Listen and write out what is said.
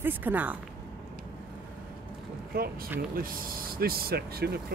This canal? Approximately, this section,